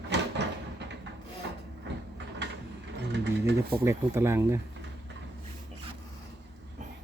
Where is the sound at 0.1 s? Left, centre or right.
Right.